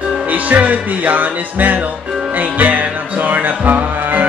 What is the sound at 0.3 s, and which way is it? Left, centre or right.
Music, right.